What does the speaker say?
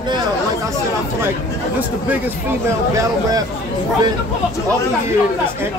Now, like I said, I feel like this is the biggest female battle rap event of the year. Is at